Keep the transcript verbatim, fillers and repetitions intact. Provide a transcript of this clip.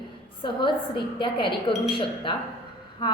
सहजरित्या कॅरी करू शकता. हा.